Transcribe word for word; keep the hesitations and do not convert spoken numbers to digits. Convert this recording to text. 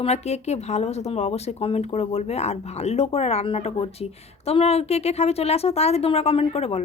তোমরা কে কে ভালোবাসো তোমরা অবশ্যই কমেন্ট করে বলবে। আর ভালো করে রান্নাটা করছি, তোমরা কে কে খাবে চলে আসো তাড়াতাড়ি, তোমরা কমেন্ট করে বলো।